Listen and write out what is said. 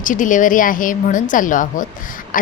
ची डिलेवरी आहे म्हणून चाललो आहोत.